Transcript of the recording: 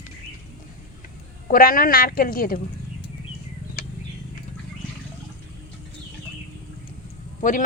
কোরানো নারকেল দিয়ে দেবো। পরিমাণ।